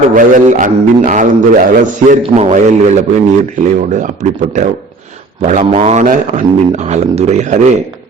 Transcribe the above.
வயல் அன்பின் ஆலந்துறை, அதெல்லாம் சேர்க்குமா வயல்களில் போய் நீர்நிலையோடு. அப்படிப்பட்ட வளமான அன்பின் ஆலந்துறையாரே.